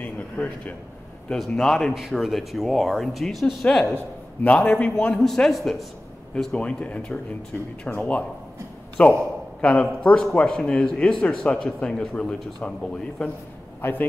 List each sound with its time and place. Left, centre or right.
0.0 s a sound: left
1.3 s a man's voice: centre
3.9 s a man's voice: left
5.1 s speech: centre
6.3 s a man's voice: centre
13.7 s a man's voice: left